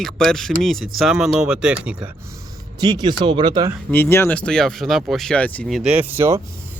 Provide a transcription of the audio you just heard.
Перший місяць, сама нова техніка. Тільки собрата, ні дня не стоявши на площадці, ніде, все.